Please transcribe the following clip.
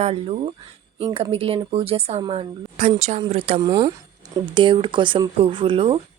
ఇంకా మిగిలిన పూజ సామాన్లు, పంచామృతము, దేవుడి కోసం పువ్వులు.